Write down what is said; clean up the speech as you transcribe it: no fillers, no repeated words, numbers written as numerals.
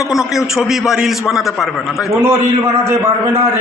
কোনো কেউ ছবি বা রিলস বানাতে পারবে না, তাই তো? কোনো রিল বানাতে পারবে না।